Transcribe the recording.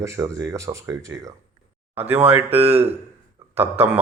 Share ചെയ്യുക, subscribe ചെയ്യുക. ആദ്യമായിട്ട് തത്തമ്മ.